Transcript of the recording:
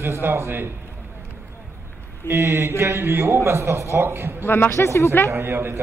The Stars et Galileo, Master Stroke. On va marcher, s'il vous plaît.